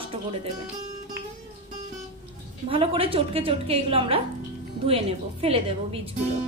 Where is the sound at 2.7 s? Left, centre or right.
Right.